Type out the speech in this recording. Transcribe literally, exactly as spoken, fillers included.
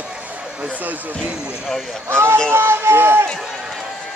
On social media. Oh yeah, that'll do it. Yeah.